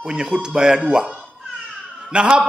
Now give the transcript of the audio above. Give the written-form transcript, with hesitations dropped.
Kwenye hutuba ya dua. Na hapo.